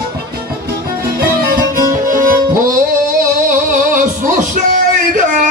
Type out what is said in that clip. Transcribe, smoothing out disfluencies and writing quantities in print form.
Poslušaj.